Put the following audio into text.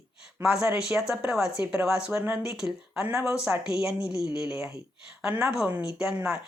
माझा रशियाचा प्रवास हे प्रवासवर्णन देखील अण्णाभाऊ साठे यांनी लिहिलेले आहे. अण्णाभाऊंनी त्यांना.